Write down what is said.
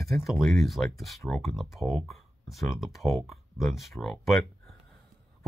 I think the ladies like the stroke and the poke instead of the poke, then stroke. But